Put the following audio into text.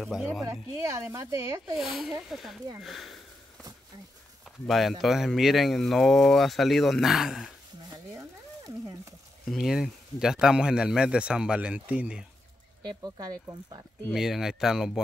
Miren, por aquí, además de esto, llevamos esto también. Ay, vaya, entonces miren, no ha salido nada. No ha salido nada, mi gente. Miren, ya estamos en el mes de San Valentín, digo. Época de compartir. Miren, ahí están los